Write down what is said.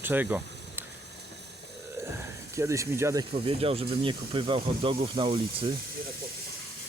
Czego? Kiedyś mi dziadek powiedział, żebym nie kupywał hot dogów na ulicy.